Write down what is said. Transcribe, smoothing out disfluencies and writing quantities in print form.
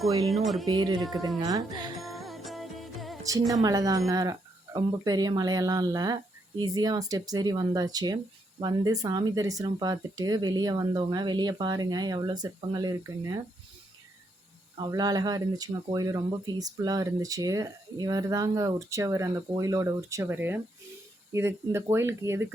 கோயில்னு ஒரு பேர் இருக்குதுங்க. சின்ன மலை தாங்க, ரொம்ப பெரிய மலையெல்லாம் இல்லை. ஈஸியாக ஸ்டெப்ஸ் ஏறி வந்தாச்சு. வந்து சாமி தரிசனம் பார்த்துட்டு வெளியே வந்தோங்க. வெளியே பாருங்கள் எவ்வளோ சிற்பங்கள் இருக்குன்னு. அவ்வளோ அழகாக இருந்துச்சுங்க கோயில். ரொம்ப பீஸ்ஃபுல்லாக இருந்துச்சு. இவர் தாங்க உற்சவர், அந்த கோயிலோட உற்சவர். இந்த கோயிலுக்கு எதுக்கு